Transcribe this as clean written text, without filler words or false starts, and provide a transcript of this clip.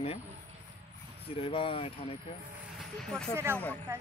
जिरायबाय थानायखौ। दैखर सेराव।